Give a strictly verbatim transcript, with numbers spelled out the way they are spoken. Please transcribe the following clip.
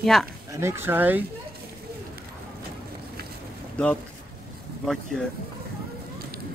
Ja. En ik zei dat wat je.